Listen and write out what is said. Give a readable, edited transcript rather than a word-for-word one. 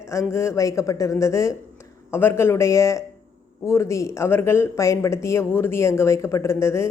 அங்கு வைக்கப்பட்டிருந்தது. அவர்களுடைய ஊர்தி, அவர்கள் பயன்படுத்திய ஊர்தி அங்கு வைக்கப்பட்டிருந்தது.